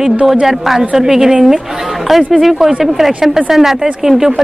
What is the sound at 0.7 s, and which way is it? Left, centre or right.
A woman's voice, centre.